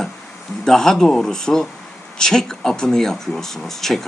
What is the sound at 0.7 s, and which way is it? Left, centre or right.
Speech, centre.